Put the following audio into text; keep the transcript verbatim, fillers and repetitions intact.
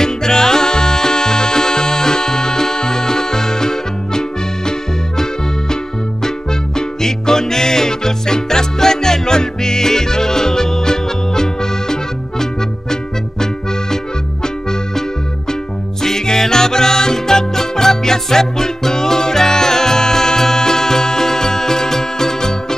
Vendrá. Y con ellos entras tú en el olvido. Sigue labrando tu propia sepultura.